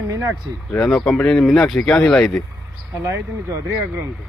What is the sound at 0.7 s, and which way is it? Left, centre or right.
Speech, centre.